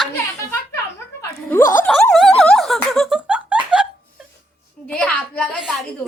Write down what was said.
যে হাত লাগায় তারই দোষ।